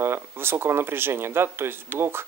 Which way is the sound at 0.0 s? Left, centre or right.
Right.